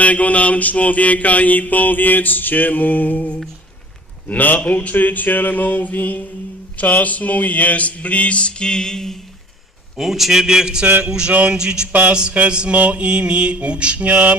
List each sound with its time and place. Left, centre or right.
0.0 s mantra: left
6.7 s a sound: left; by 9.1 s centre
10.0 s a man's voice: centre
11.0 s mantra: centre
11.3 s music: right
11.5 s mantra: centre
11.9 s music: right
12.5 s mantra: right
12.7 s mantra: right